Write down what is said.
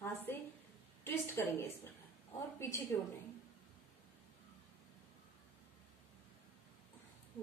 हाथ से ट्विस्ट करेंगे इस प्रकार और पीछे की ओर जाएंगे।